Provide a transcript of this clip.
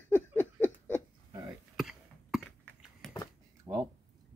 All right. Well,